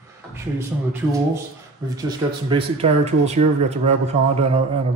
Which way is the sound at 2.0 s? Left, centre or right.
Centre.